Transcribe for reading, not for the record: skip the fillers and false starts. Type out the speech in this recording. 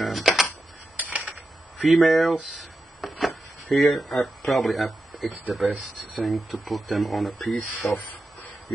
Females here, it's the best thing to put them on a piece of.